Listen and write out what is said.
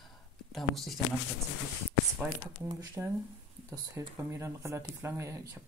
Da musste ich dann auch tatsächlich zwei Packungen bestellen. Das hält bei mir dann relativ lange. Ich habe